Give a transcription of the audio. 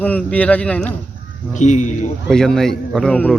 এখন বিয়ে রাজি নাই না। কি? ওই জন্যই ঘটনার উপরে।